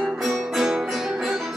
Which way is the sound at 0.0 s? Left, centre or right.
Centre.